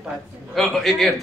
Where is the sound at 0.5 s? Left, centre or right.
Centre.